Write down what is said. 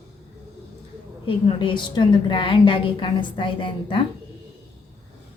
ಹೀಗೆ ನೋಡಿ, ಎಷ್ಟೊಂದು ಗ್ರ್ಯಾಂಡಾಗಿ ಕಾಣಿಸ್ತಾ ಇದೆ ಅಂತ.